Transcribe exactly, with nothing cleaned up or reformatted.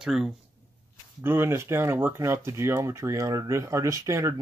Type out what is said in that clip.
Through gluing this down and working out the geometry on it are just standard.